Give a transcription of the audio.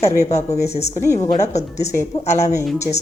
కరివేపాకు వేసేసుకుని ఇవి కూడా కొద్దిసేపు అలా వేయించేసుకుందాం.